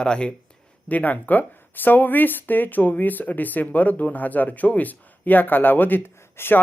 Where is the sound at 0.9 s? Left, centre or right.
Left.